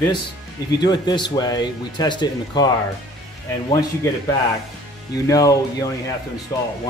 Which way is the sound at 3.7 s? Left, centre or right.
Centre.